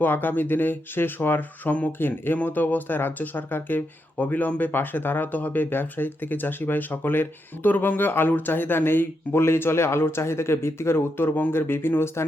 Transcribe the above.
আগামী দিনে শেষ হওয়ার সম্মুখীন। এমতো অবস্থায় রাজ্য সরকারকে অবিলম্বে পাশে দাঁড়াতে হবে ব্যবসায়িক থেকে চাষি ভাই সকলের। উত্তরবঙ্গে আলুর চাহিদা নেই বললেই চলে। আলুর চাহিদাকে ভিত্তি করে উত্তরবঙ্গের বিভিন্ন স্থানে।